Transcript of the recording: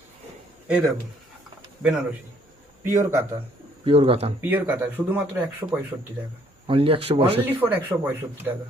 এই দেখুন বেনারসি, পিওর কাতান। পিওর কাতান। পিওর কাতান, শুধুমাত্র 165 টাকা। অনলি 165। অনলি for 165 টাকা।